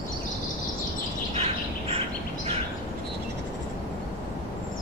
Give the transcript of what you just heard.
(no speech)